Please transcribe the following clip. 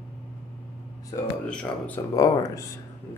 So I'm just dropping some bars.